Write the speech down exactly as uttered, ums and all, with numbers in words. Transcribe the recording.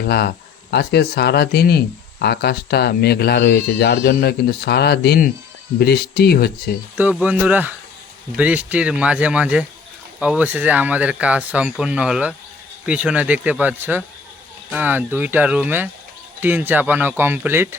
মেঘলা। আজকে সারাদিনই আকাশটা মেঘলা রয়েছে, যার জন্য কিন্তু সারাদিন বৃষ্টি হচ্ছে। তো বন্ধুরা, বৃষ্টির মাঝে মাঝে অবশেষে আমাদের কাজ সম্পূর্ণ হলো। পিছনে দেখতে পাচ্ছ, হ্যাঁ, দুইটা রুমে টিন চাপানো কমপ্লিট।